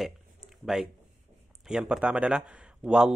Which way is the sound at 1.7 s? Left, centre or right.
Centre.